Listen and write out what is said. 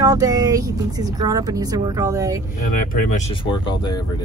All day. He thinks he's grown up and needs to work all day. And I pretty much just work all day every day.